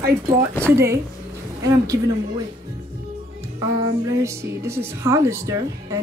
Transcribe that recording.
I bought today, and I'm giving them away. Let me see. This is Hollister, and